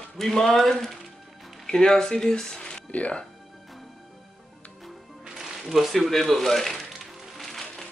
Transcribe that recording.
Riman. Can y'all see this? Yeah. We're gonna see what they look like.